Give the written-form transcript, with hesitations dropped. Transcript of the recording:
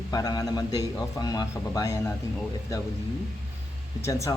Para nga naman day off ang mga kababayan nating OFW. Diyan sa